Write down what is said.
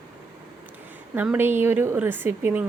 നമ്മുടെ ഈ ഒരു റെസിപ്പി നിങ്ങൾ